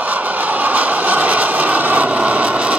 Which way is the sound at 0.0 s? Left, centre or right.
Right.